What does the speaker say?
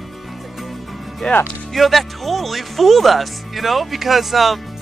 Yeah, you know, that totally fooled us, you know, because